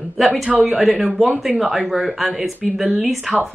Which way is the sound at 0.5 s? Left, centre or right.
Right.